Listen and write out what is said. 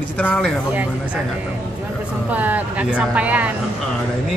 Di Citraland apa gimana saya nggak tahu. Cuman sempat nggak kesampaian. Nah ini.